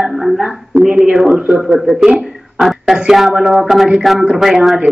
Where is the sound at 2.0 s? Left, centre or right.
Centre.